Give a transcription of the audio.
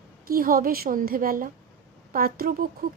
কি হবে সন্ধেবেলা? পাত্রপক্ষ।